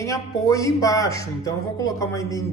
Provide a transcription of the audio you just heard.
apoio embaixo, então eu vou colocar uma emendinha.